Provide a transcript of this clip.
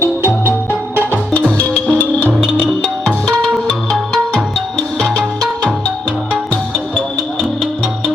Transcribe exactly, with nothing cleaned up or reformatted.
(no speech)